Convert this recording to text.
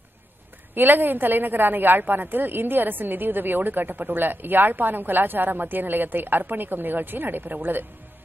இலங்கையின் தலைநகரான யாழ்ப்பாணத்தில் இந்திய அரசின் நிதியுதவியோடு கட்டப்பட்டுள்ள யாழ்ப்பாணம் கலாச்சார மத்திய நிலையத்தை அர்ப்பணிக்கும் நிகழ்ச்சி நடைபெறவுள்ளது.